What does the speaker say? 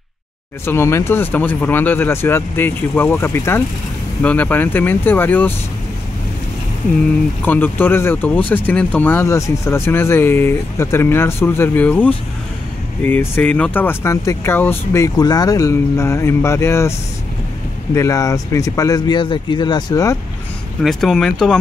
En estos momentos estamos informando desde la ciudad de Chihuahua capital, donde aparentemente varios conductores de autobuses tienen tomadas las instalaciones de la terminal sur del Vivebús. Se nota bastante caos vehicular en varias de las principales vías de aquí de la ciudad. En este momento vamos